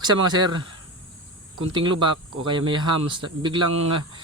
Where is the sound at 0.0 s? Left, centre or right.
Centre.